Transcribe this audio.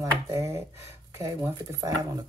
Like that. Okay, 155 on the